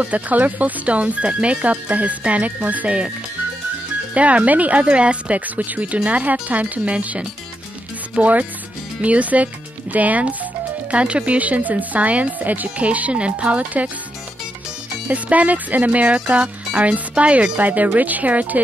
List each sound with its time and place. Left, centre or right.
0.0 s speech: right
4.1 s speech: right
15.0 s speech: right